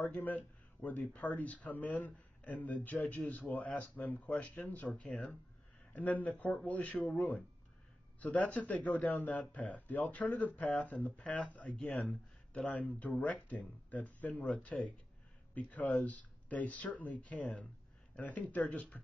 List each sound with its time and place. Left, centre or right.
0.1 s a man's voice: left
11.9 s speech: centre
12.5 s a man's voice: centre